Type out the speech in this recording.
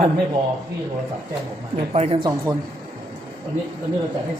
ไม่พอพี่โทรศัพท์แจ้งผมมา เดี๋ยวไปกันสองคน ตอนนี้เราจัดให้